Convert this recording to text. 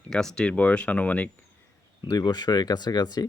গাছটির বয়স আনুমানিক 2 বছরের কাছাকাছি।